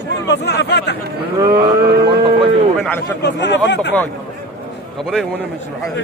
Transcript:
المزرعة فتحت. هو انضف راجل وباين على شكله ان هو انضف راجل. خبر إيه وأنا مش.